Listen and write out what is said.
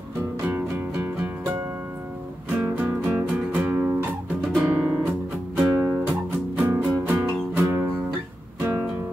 (no speech)